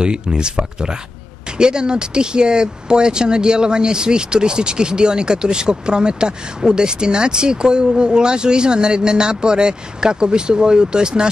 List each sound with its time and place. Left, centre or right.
0.0 s speech: right